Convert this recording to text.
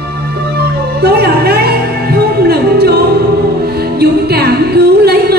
Tôi ở đây không lẩn trốn, dũng cảm cứu lấy.